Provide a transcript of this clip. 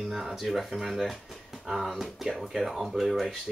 That. I do recommend it, and get it on Blu-ray.